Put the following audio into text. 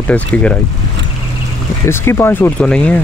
है इसकी गहराई, इसकी 5 फुट तो नहीं है।